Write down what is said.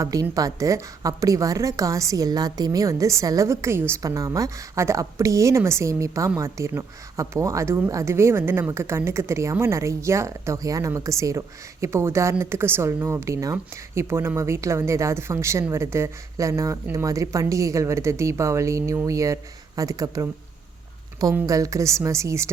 அப்படின்னு பார்த்து, அப்படி வர்ற காசு எல்லாத்தையுமே வந்து செலவுக்கு யூஸ் பண்ணாமல் அதை அப்படியே நம்ம சேமிப்பாக மாற்றிடணும். அப்போது அதுவே வந்து நமக்கு கண்ணுக்கு தெரியாமல் நிறையா தொகையாக நமக்கு சேரும். இப்போ உதாரணத்துக்கு சொல்லணும் அப்படின்னா, இப்போது நம்ம வீட்டில் வந்து ஏதாவது ஃபங்க்ஷன் வருது, இல்லைன்னா இந்த மாதிரி பண்டிகைகள் வருது, தீபாவளி, நியூ இயர், அதுக்கப்புறம் பொங்கல், கிறிஸ்மஸ், ஈஸ்டர்.